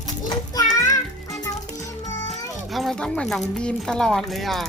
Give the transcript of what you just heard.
อิงจ้ามาน้องบีมเลย ทำไมต้องเหมือนน้องบีมตลอดเลยอ่ะ